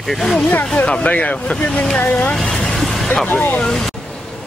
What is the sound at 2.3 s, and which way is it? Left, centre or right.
Vehicle, centre.